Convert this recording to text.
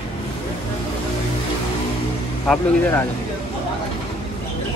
आप लोग इधर आ जाओ।